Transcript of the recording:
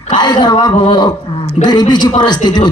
काय करवा भाऊ, गरिबीची परिस्थिती होती.